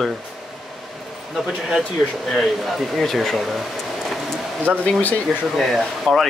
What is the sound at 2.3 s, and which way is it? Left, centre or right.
Speech, centre.